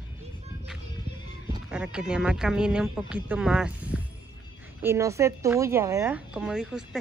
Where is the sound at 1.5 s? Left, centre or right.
Centre.